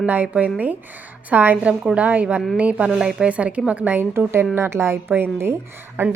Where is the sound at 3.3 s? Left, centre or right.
Right.